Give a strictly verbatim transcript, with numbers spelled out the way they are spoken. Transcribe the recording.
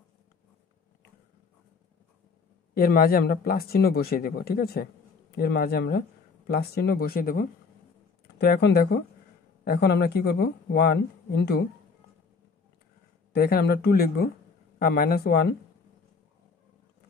এর মাঝে আমরা প্লাস চিহ্ন বসিয়ে দেব, ঠিক আছে? এর মাঝে আমরা প্লাস চিহ্ন বসিয়ে দেব। তো এখন দেখো, এখন আমরা কি করব, ওয়ান ইন্টু, তো এখানে আমরা টু লিখব আর মাইনাস ওয়ান।